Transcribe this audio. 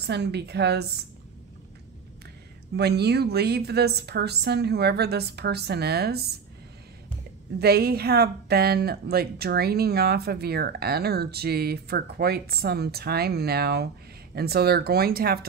Because when you leave this person, whoever this person is, they have been like draining off of your energy for quite some time now. And so they're going to have to